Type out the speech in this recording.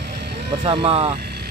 Bersama.